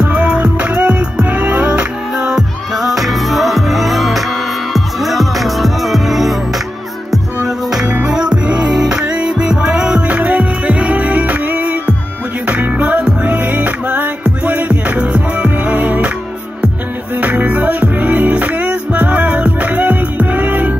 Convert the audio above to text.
Don't wake me. Oh, no, no, it's so real. No. Forever we will be, baby, baby, baby, baby. Would you be my queen, my queen? What if you for me? And if it is a dream, this is my dream.